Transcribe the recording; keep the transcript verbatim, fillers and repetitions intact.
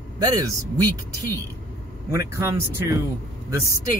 That is weak tea when it comes to the state.